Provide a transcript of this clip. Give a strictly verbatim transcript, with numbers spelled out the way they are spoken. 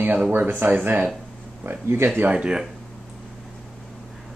Other word besides that, but you get the idea.